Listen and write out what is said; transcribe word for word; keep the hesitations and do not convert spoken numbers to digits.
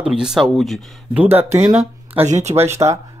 De saúde do Datena, a gente vai estar